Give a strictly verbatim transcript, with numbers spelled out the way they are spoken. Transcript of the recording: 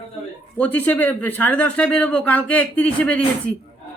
পঁচিশে সাড়ে দশটায় বেরোবো, কালকে একত্রিশে বেরিয়েছি।